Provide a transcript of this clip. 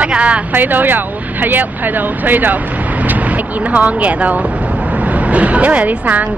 啊！睇到有喺 Yelp 睇到，所以就係健康嘅都，因為有啲生。